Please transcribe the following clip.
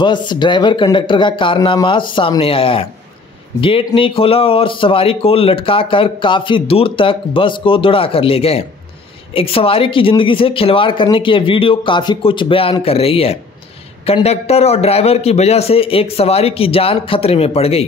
Bus driver conductor का कारनामा सामने आया है। गेट नहीं खोला और सवारी को लटका कर काफ़ी दूर तक बस को दौड़ा कर ले गए। एक सवारी की ज़िंदगी से खिलवाड़ करने की यह वीडियो काफ़ी कुछ बयान कर रही है। कंडक्टर और ड्राइवर की वजह से एक सवारी की जान खतरे में पड़ गई।